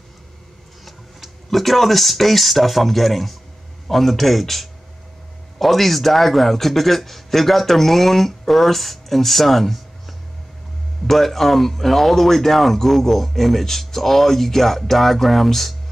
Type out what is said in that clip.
Look at all this space stuff I'm getting on the page. All these diagrams, because they've got their moon, earth, and sun. But and all the way down, Google image. It's all you got, diagrams.